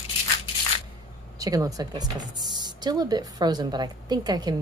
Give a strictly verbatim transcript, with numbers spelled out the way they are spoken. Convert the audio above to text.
Chicken looks like this because it's still a bit frozen, but I think I can